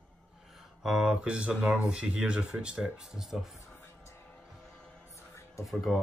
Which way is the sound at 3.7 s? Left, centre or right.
Left.